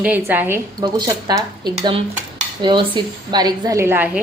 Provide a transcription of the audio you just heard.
घ्यायचा आहे. बघू शकता, एकदम व्यवस्थित बारीक झालेला आहे.